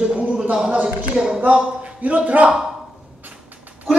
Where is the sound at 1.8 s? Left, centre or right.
Right.